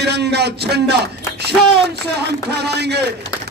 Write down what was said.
तिरंगा झंडा शान से हम फहराएंगे।